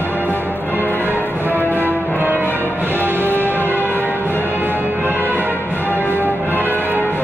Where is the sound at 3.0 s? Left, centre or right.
Right.